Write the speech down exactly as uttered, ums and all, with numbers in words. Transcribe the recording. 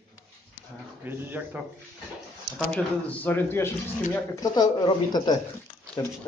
Tak, wiedzieć jak to. A tam się zorientujesz się wszystkim, jak, kto to robi te, te, te,